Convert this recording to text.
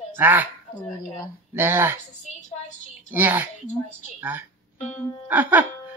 Ah. Oh, di ba? Yeah. C twice, G twice, A twice, G. Ah.